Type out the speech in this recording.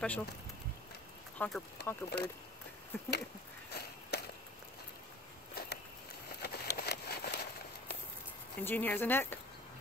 Special honker bird. And Junior has a neck.